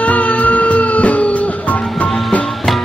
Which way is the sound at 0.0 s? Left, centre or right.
Left.